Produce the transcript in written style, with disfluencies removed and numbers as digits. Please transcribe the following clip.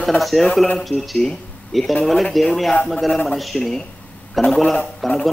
తన సేవకులను చూచి, ఇతని వలె దేవుని ఆత్మ గల మనుష్యుని.